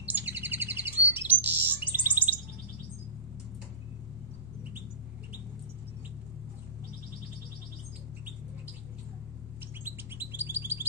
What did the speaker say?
(no speech)